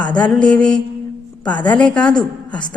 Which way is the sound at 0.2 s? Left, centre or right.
Centre.